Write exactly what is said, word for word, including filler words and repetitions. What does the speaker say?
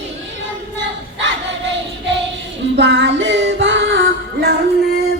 വാല് വളർന്ന്.